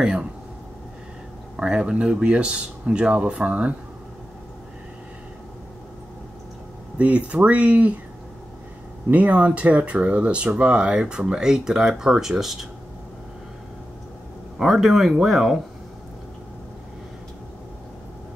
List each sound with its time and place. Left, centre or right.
0.0 s speech: centre
1.6 s speech: centre
7.0 s speech: right
9.1 s speech: right; by 12.5 s centre
14.6 s speech: centre